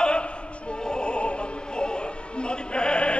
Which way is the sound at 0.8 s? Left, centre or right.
Left.